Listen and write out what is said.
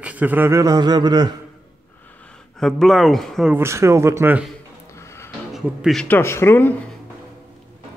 De vrijwilligers hebben het blauw overschilderd met een soort pistachegroen.